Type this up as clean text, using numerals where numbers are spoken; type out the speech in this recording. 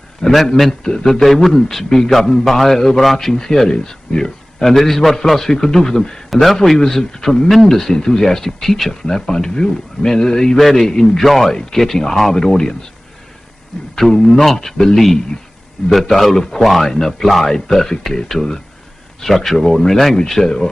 And that meant that they wouldn't be governed by overarching theories. Yes. And that is what philosophy could do for them. And therefore he was a tremendously enthusiastic teacher from that point of view. I mean, he really enjoyed getting a Harvard audience to not believe that the whole of Quine applied perfectly to the structure of ordinary language.